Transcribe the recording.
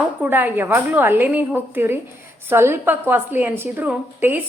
ಕೂಡ ಯಾವಾಗಲೂ ಅಲ್ಲೇನೆ ಹೋಗ್ತೀವ್ರಿ. ಸ್ವಲ್ಪ ಕಾಸ್ಟ್ಲಿ ಅನ್ಸಿದ್ರು ಟೇಸ್ಟ್.